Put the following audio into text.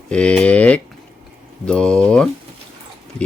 1, 2.